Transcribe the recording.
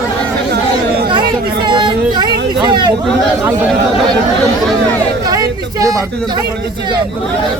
आज काल बघितलं तर गोपीचंद पडळकर जे भारतीय जनता पार्टीचे जे आमदार.